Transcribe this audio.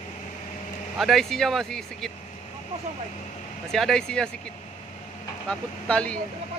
Ada isinya masih sedikit. Masih ada isinya sedikit. Takut tali.